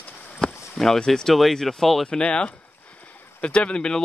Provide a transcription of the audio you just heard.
I mean, obviously it's still easy to follow for now. There's definitely been a